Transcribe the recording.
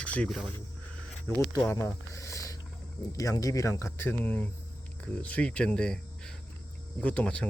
직수입이라 가지고 요것도 아마 양귀비랑 같은 그 수입재인데 이것도 마찬가지.